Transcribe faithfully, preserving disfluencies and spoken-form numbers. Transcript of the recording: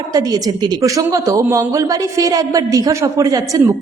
বার্তা দিয়েছেন তিনি। প্রসঙ্গত, মঙ্গলবারই ফের একবার দীঘা সফরে যাচ্ছেন।